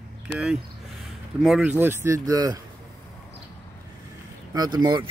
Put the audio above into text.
Okay, the motor's listed, not the motor.